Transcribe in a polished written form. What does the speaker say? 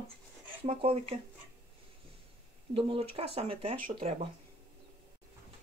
Смаколики. До молочка саме те, що треба.